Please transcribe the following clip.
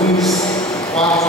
Luiz, 4.